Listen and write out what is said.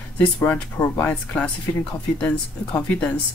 This branch provides classification confidence.